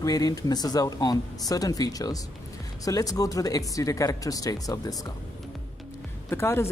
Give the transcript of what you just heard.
Variant misses out on certain features. So let's go through the exterior characteristics of this car. The car is